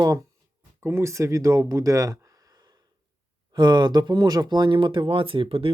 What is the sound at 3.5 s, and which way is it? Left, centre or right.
Speech, right.